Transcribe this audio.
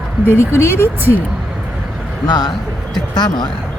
দেরি করিয়ে দিচ্ছি? না, ঠিক তা নয়।